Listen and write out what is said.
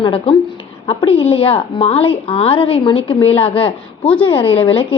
நடக்கும். அப்படி இல்லையா மாலை 6:30 மணிக்கு மேலாக பூஜை அறையில் விளக்கு.